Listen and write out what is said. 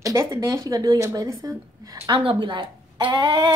If that's the dance you gonna do in your bathing suit, I'm gonna be like, eh.